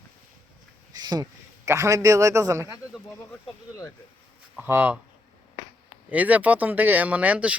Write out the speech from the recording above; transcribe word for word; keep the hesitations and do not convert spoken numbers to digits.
কানে দিয়ে যাইতেছে না। হ্যাঁ, এই যে প্রথম থেকে মানে এত।